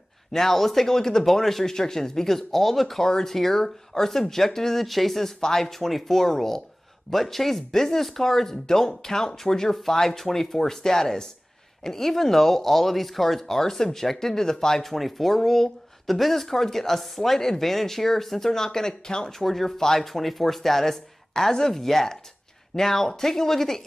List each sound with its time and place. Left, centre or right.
0.3 s speech: centre
3.0 s speech: centre
15.0 s speech: centre
19.3 s speech: centre